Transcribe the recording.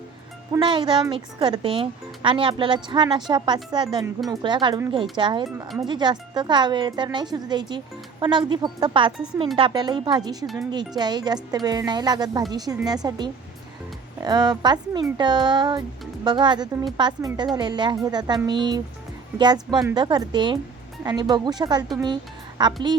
पुन्हा एकदा मिक्स करते आणि आपल्याला छान अशा 5-6 दणकून उकळ्या काढून घ्यायच्या आहेत. म्हणजे जास्त का वेळ तर नाही शिजू द्यायची, पण अगदी फक्त 5च मिनटं आपल्याला ही भाजी शिजून घ्यायची आहे. जास्त वेळ नाही लागत भाजी शिजण्यासाठी. 5 मिनटं बघा, आता तुम्ही 5 मिनटं झालेले आहेत. आता मी गॅस बंद करते आणि बघू शकाल तुम्ही आपली.